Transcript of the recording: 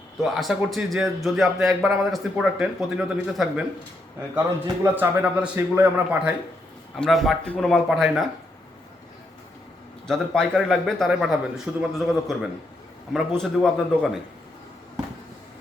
তো আশা করছি যে যদি আপনি একবার আমাদের কাছ থেকে প্রোডাক্ট নেন, প্রতিনিয়ত নিতে থাকবেন, কারণ যেগুলো চাবেন আপনারা সেগুলোই আমরা পাঠাই, আমরা বাড়তি কোনো মাল পাঠাই না। যাদের পাইকারি লাগবে তারাই পাঠাবেন, শুধুমাত্র যোগাযোগ করবেন, আমরা পৌঁছে দেবো আপনার দোকানে।